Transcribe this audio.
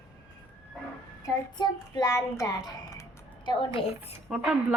এটা হচ্ছে ব্লান্ডার, এটা ওদের। ওটা।